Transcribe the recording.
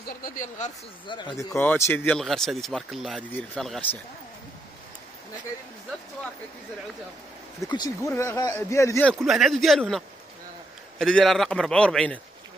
الجرده ديال الغرس والزرع. هذه كلشي ديال الغرس هذه تبارك الله، هذه دايرين فيها الغرس. هنا كاينين بزاف التواركه كيزرعوا تا. هذا كلشي الكور ديال كل واحد عنده ديالو هنا. هذا ديال الرقم 44 هذا.